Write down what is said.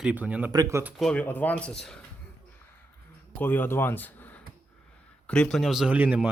Кріплення. Наприклад, в Кові Advances, Кові Advance кріплення взагалі немає.